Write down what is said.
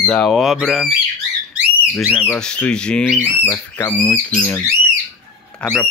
Da obra, dos negócios tudinho, vai ficar muito lindo. Abre a